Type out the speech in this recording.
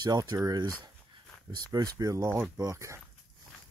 Shelter is supposed to be a logbook.